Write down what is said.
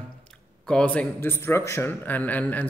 causing destruction and